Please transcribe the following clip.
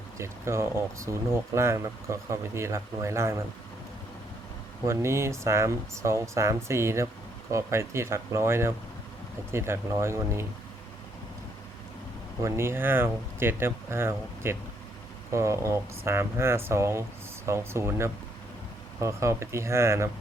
7ก็ออก06ล่างนะครับก็เข้าไปที่หลักหน่วยล่างนะครับ วันนี้3 2 3 4นะครับก็ไปที่หลักร้อยนะครับ ไปที่หลักร้อยวันนี้ 5 6 7นะครับ5 6 7ก็ออก3 5 2 2 0นะครับ ก็เข้าไปที่5นะครับ